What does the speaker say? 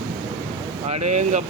அடேங்க.